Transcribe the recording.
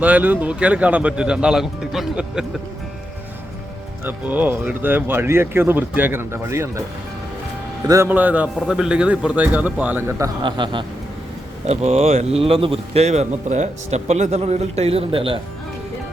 എന്തായാലും നോക്കിയാലും കാണാൻ പറ്റും രണ്ടാളങ്ങോട്ടും ഇങ്ങോട്ടും. അപ്പോൾ ഇവിടുത്തെ വഴിയൊക്കെ ഒന്ന് വൃത്തിയാക്കാനുണ്ട്. വഴിയുണ്ട്. ഇത് നമ്മൾ അപ്പുറത്തെ ബിൽഡിങ്ങിൽ നിന്ന് ഇപ്പുറത്തേക്കാണ് പാലം കേട്ടാ. അപ്പോൾ എല്ലാം ഒന്ന് വൃത്തിയായി വരണത്രേ. സ്റ്റെപ്പെല്ലാം ഇതെല്ലാം വീട്ടിൽ ടൈലുണ്ട് അല്ലേ?